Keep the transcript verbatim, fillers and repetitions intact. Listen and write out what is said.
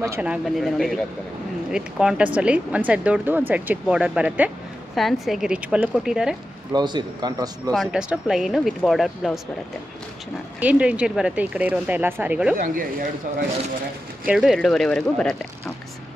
ತುಂಬ ಚೆನ್ನಾಗಿ ಬಂದಿದೆ ನೋಡಿ. ಇರುತ್ತೆ. ವಿತ್ ಕಾಂಟ್ರಾಸ್ಟಲ್ಲಿ ಒಂದು ಸೈಡ್ ದೊಡ್ಡದು, ಒಂದು ಸೈಡ್ ಚಿಕ್ಕ ಬಾರ್ಡರ್ ಬರುತ್ತೆ. ಫ್ಯಾನ್ಸಿಯಾಗಿ ರಿಚ್ ಪಲ್ಲು ಕೊಟ್ಟಿದ್ದಾರೆ. ಬ್ಲೌಸ್ ಇದು contrast blouse. Contrast plain with border blouse ಬರುತ್ತೆ. ಚೆನ್ನಾಗಿ. ಏನು ರೇಂಜಲ್ಲಿ ಬರುತ್ತೆ ಈ ಕಡೆ ಇರುವಂಥ ಎಲ್ಲ ಸಾರಿಗಳು? ಹಂಗೆ ಎರಡು ಸಾವಿರ, ಎರಡೂವರೆ. ಎರಡು ಎರಡೂವರೆವರೆಗೂ ಬರುತ್ತೆ. Okay sir.